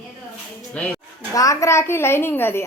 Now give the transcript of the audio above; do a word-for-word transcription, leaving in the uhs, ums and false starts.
గాగ్రాకి lining అది.